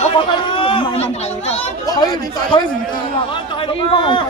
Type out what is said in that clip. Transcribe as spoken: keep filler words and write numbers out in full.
我覺得呢啲唔係問題嚟㗎，佢佢唔自立，你應該係。